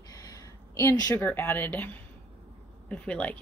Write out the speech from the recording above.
And sugar added if we like.